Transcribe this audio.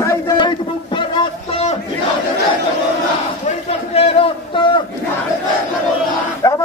রক্ত, রক্ত।